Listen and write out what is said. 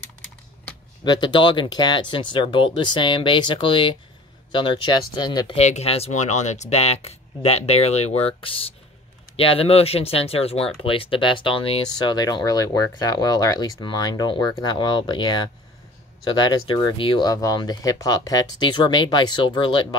But the dog and cat, since they're both the same, basically, it's on their chest, and the pig has one on its back. That barely works. Yeah, the motion sensors weren't placed the best on these, so they don't really work that well, or at least mine don't work that well, but yeah. So that is the review of the Hip Hop Pets. These were made by Silverlit,